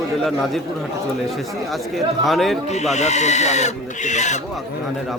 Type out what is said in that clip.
জেলার নাজিরপুর হাটে চলে এসেছি। আজকে ধানের কি বাজার চলছে আমি আপনাদেরকে দেখাবো। ধানের।